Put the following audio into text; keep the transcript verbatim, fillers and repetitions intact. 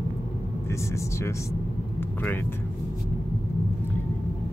This is just great.